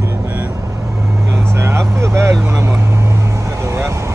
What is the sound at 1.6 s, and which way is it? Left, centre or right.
Speech, right.